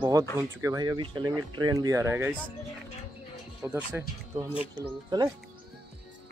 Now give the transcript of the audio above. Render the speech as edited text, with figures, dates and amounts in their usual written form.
बहुत घूम चुके भाई, अभी चलेंगे, ट्रेन भी आ रहा है गाइस उधर से, तो हम लोग चलेंगे। चले।